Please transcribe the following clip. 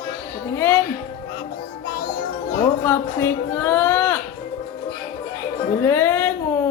Patingin. Oh, cupcake nga. Galing, oh.